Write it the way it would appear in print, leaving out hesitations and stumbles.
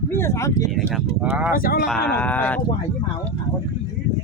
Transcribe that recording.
มี 37 นี่นะครับผม เขาจะเอาราคาหน่อย เขาบ่ให้ 25 หาวันที่